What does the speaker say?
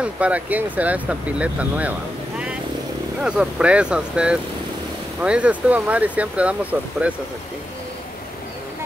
¿Para quién será esta pileta nueva? Una sorpresa a ustedes. Como dices tú, Mari, siempre damos sorpresas aquí.